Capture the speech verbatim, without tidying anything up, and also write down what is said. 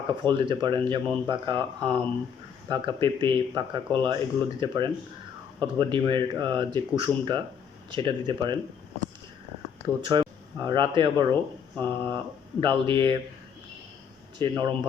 পাকা ফল দিতে পারেন, যেমন পাকা আম, পাকা পেঁপে, পাকা কলা, এগুলো দিতে পারেন, অথবা ডিমের যে কুসুমটা সেটা দিতে পারেন। তো ছয় রাতে আবারও ডাল দিয়ে যে নরম।